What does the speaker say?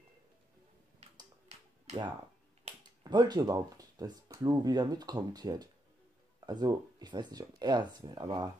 Ja. Wollt ihr überhaupt, dass Plu wieder mitkommentiert? Also, ich weiß nicht, ob er es will, aber.